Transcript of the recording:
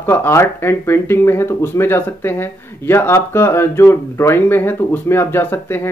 Art and painting में है तो उसमें जा सकते हैं, या आपका जो ड्राइंग में है तो उसमें आप जा सकते हैं।